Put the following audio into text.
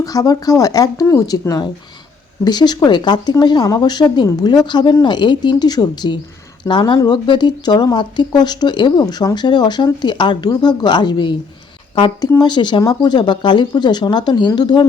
খাবার খাওয়া একদমই উচিত নয়। বিশেষ করে কার্তিক মাসের অমাবস্যার দিন ভুলেও খাবেন না এই তিনটি সবজি। নানান রোগ ব্যাধির চরম আর্থিক কষ্ট এবং সংসারে অশান্তি আর দুর্ভাগ্য আসবেই। কার্তিক মাসে শ্যামা পূজা বা কালী পূজা সনাতন হিন্দু ধর্মে।